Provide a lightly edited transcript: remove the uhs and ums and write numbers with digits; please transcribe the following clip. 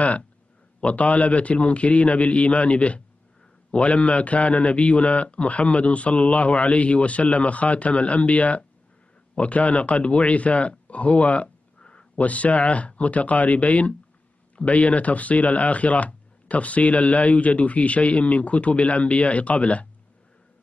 وطالبة المنكرين بالإيمان به. ولما كان نبينا محمد صلى الله عليه وسلم خاتم الأنبياء، وكان قد بعث هو والساعة متقاربين، بين تفصيل الآخرة تفصيلا لا يوجد في شيء من كتب الأنبياء قبله.